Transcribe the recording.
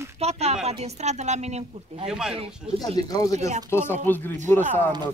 Toată apa din stradă la mine în curte. E mai rău. Păi da, din cauza că tot s-a pus griblură, s-a înălțat.